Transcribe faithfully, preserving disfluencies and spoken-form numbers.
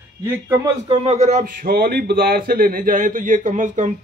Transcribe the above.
ये कम अज़ कम अगर आप शॉल ही बाजार से लेने जाएं तो ये कम अज़ कम।